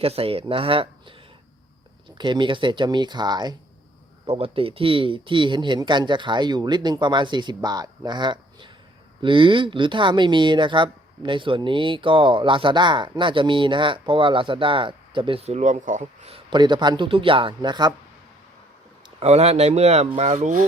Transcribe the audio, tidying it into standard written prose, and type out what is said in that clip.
เกษตรนะฮะ เคมีเกษตรจะมีขาย ปกติที่เห็นกันจะขายอยู่ลิตรหนึ่งประมาณ 40 บาทนะฮะ หรือถ้าไม่มีนะครับ ในส่วนนี้ก็ Lazada น่าจะมีนะฮะ เพราะว่า Lazada จะเป็นศูนย์รวมของผลิตภัณฑ์ทุกๆอย่างนะครับ เอาละในเมื่อมารู้